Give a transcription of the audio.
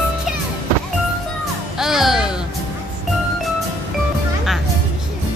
เออ อ่ะ